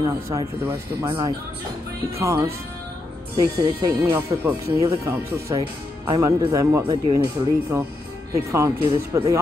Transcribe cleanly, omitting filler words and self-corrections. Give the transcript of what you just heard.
Outside for the rest of my life because they say they're taking me off the books, and the other councils say I'm under them, what they're doing is illegal, they can't do this, but they